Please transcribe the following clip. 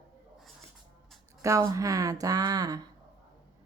95 จ้า